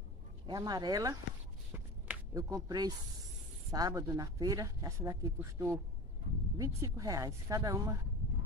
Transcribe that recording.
É amarela. Eu comprei sábado na feira. Essa daqui custou R$ 25 cada uma.